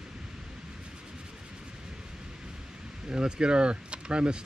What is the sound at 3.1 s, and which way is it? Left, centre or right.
Speech, right.